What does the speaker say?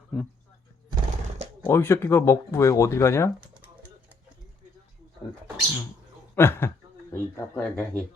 응. 이 새끼가 먹고 왜 어딜 가냐? 이 닦아야 돼.